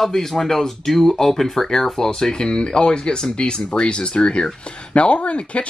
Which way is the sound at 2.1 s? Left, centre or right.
Left.